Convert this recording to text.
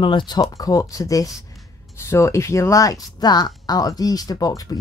Similar top coat to this. So if you liked that out of the Easter box, but